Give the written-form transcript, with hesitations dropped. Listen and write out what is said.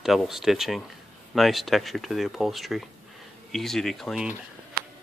Double stitching, nice texture to the upholstery, easy to clean.